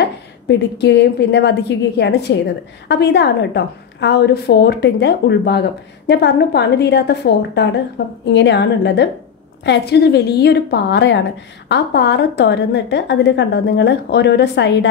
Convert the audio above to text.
പിടിക്കുകയും പിന്നെ വധിക്കുകയൊക്കെയാണ് ചെയ്തത്. അപ്പോൾ ഇതാണ് കേട്ടോ ആ ഒരു ഫോർട്ടിന്റെ ഉൾഭാഗം. ഞാൻ പറഞ്ഞു പണി തീരാത്ത ഫോർട്ടാണ്. അപ്പം ഇങ്ങനെയാണുള്ളത്. ആക്ച്വലി ഇത് വലിയൊരു പാറയാണ്. ആ പാറ തുരന്നിട്ട് അതിൽ കണ്ടോ നിങ്ങൾ ഓരോരോ സൈഡായി.